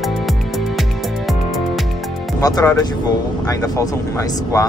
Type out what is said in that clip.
4 horas de voo, ainda faltam mais 4.